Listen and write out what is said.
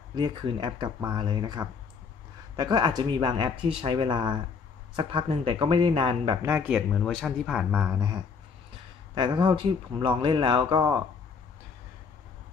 เรียกคืนแอปกลับมาเลยนะครับ แต่ก็อาจจะมีบางแอปที่ใช้เวลาสักพักหนึ่งแต่ก็ไม่ได้นานแบบน่าเกลียดเหมือนเวอร์ชันที่ผ่านมานะฮะ แต่เท่าที่ผมลองเล่นแล้วก็